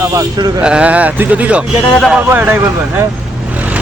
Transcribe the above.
আবার শুরু করে। হ্যাঁ, তুই তো। যেটা যেটা বলবো এটাই বলবেন, হ্যাঁ।